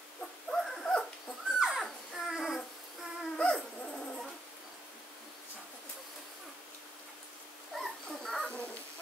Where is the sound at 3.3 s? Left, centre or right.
Centre.